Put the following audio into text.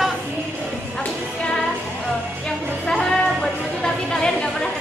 Aku Siska, yang berusaha buat lucu tapi kalian nggak pernah.